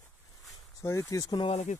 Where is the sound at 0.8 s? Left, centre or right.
Left.